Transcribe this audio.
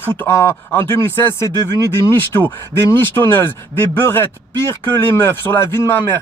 Foot en 2016, c'est devenu des michtos, des michetonneuses, des beurettes, pire que les meufs sur la vie de ma mère.